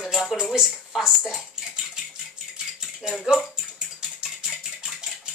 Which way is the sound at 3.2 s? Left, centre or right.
Centre.